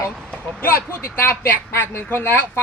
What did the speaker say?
ผมยอดผู้ติดตาม80,000 คนแล้ว